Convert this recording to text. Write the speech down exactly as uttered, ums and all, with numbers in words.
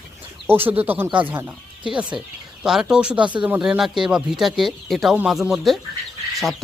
ঔষধে তখন কাজ হয় না, ঠিক আছে। তো আরেকটা ওষুধ আছে যেমন রেনাকে বা ভিটাকে, এটাও মাঝে মধ্যে সপ্তাহে।